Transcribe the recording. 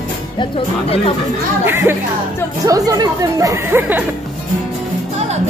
야, 저 소리 다 못 친다. 저 소리 때문에.